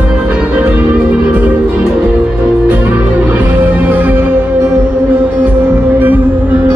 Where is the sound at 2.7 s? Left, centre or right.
Centre.